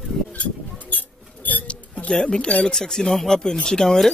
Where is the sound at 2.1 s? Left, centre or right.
Left.